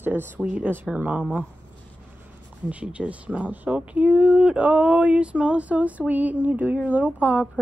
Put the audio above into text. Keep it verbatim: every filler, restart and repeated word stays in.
As sweet as her mama. And she just smells so cute. Oh, you smell so sweet, and you do your little paw print.